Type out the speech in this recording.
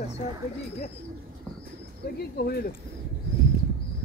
دقيقة دقيقة وهو يلف.